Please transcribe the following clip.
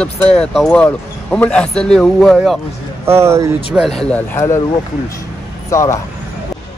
بسيطة والو. ومن الأحسن ليه هو يتبع الحلال، الحلال هو كلشي صراحة.